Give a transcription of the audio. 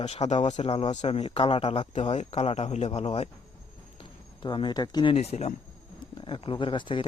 সাদাও আছে, লালও আছে। আমি কালাটা লাগতে হয়, কালাটা হইলে ভালো হয়। তো আমি এটা কিনে নিয়েছিলাম এক লোকের কাছ থেকে।